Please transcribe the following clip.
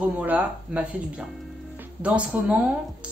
Roman-là m'a fait du bien. Dans ce roman,